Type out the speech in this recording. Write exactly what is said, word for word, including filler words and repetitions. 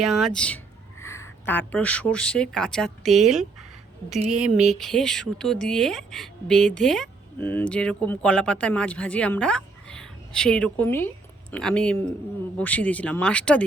পেঁয়াজ, তারপর সর্ষে, কাঁচা তেল দিয়ে মেখে সুতো দিয়ে বেঁধে, যেরকম কলা পাতায় মাছ ভাজি আমরা, সেই রকমই আমি বসিয়ে দিয়েছিলাম মাছটা।